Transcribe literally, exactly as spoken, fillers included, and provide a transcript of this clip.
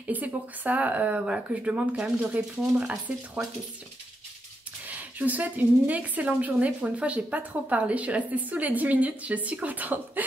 Et c'est pour ça euh, voilà, que je demande quand même de répondre à ces trois questions. Je vous souhaite une excellente journée. Pour une fois, j'ai pas trop parlé, je suis restée sous les dix minutes, je suis contente.